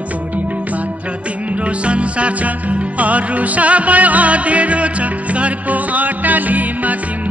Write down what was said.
मात्र तिम्रो संसार छ, अरू सबै अँधेरो छ, घरको अटालीमा।